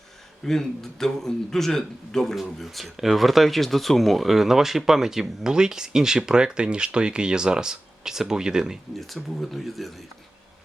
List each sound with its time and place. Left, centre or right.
0.4 s a man's voice: centre
9.4 s a man's voice: centre